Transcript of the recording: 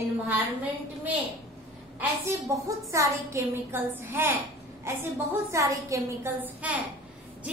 Environment में ऐसे बहुत सारे केमिकल्स हैं, ऐसे बहुत सारे केमिकल्स हैं।